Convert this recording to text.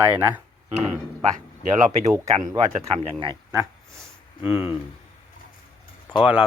นะ ไปเดี๋ยวเราไปดูกันว่าจะทำยังไงนะ เพราะว่าเรา